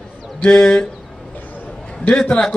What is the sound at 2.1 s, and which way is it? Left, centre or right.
Speech, centre.